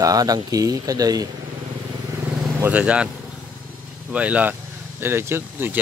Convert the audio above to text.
Đã đăng ký cách đây một thời gian. Vậy là đây là chiếc tủ.